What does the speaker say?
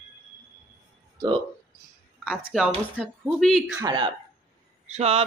তো আজকে অবস্থা খুবই খারাপ, সব।